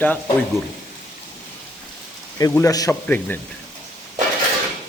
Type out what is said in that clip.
ওই গরু, এগুলা সব প্রেগনেন্ট।